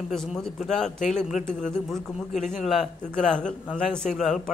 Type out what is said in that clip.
பேசும்போது பிடா ட்ரெய்லர் மிரட்டுகிறது. முழுக்க முழுக்க இளைஞர்களாக இருக்கிறார்கள். நன்றாக செய்கிறார்கள்.